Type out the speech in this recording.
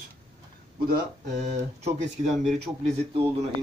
Bu da çok eskiden beri çok lezzetli olduğuna